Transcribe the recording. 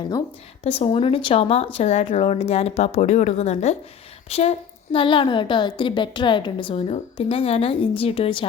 അപ്പോൾ സോനുവിന് ചുമ ചെറുതായിട്ടുള്ളതുകൊണ്ട് ഞാനിപ്പോൾ ആ പൊടി കൊടുക്കുന്നുണ്ട്. പക്ഷേ നല്ലതാണ് കേട്ടോ, ഇത്തിരി ബെറ്റർ ആയിട്ടുണ്ട് സോനു. പിന്നെ ഞാൻ ഇഞ്ചി ഇട്ടൊരു ചായ.